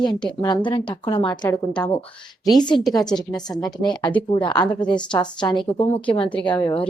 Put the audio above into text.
అంటే మనందరం టక్కున మాట్లాడుకుంటాము. రీసెంట్గా జరిగిన సంఘటనే, అది కూడా ఆంధ్రప్రదేశ్ రాష్ట్రానికి ఉప ముఖ్యమంత్రిగా.